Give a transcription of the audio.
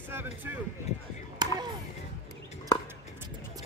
7-2.